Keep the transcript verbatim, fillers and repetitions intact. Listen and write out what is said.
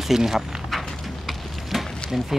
ซินครับ เบนซิน